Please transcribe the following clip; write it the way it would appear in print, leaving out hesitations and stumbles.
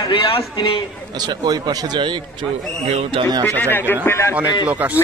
রিয়াজ তিনি। আচ্ছা, ওই পাশে যাই, একটু ঢেউ টানে আসা যায় কিনা। অনেক লোক আসছে।